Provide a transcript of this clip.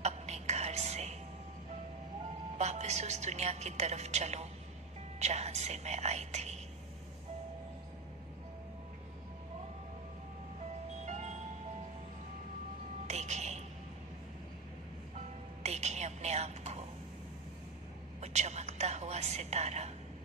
अपने घर से वापस उस दुनिया की तरफ चलूं जहां से मैं आई थी। देखें, देखें अपने आप को, वो चमकता हुआ सितारा।